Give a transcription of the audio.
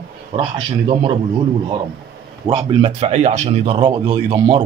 راح عشان يدمر أبو الهول والهرم، وراح بالمدفعيه عشان يدمره.